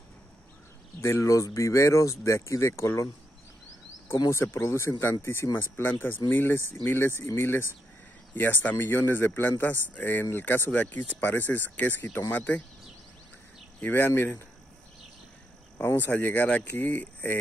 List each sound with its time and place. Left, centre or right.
1.2 s speech: left
4.1 s speech: left
13.9 s speech: left
15.8 s speech: left